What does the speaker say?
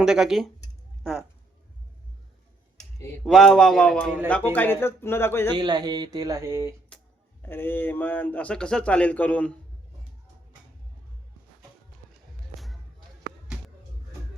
सांगते काकी. हा, वा वा वा वा, दाखव काय घेतलं पुन्हा दाखव याच्यात. तेल आहे, तेल आहे. अरे मग असं कसं चालेल करून?